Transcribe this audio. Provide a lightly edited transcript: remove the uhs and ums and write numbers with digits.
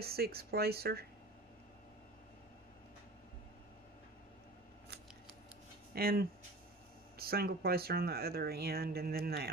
Six placer and single placer on the other end, and then that.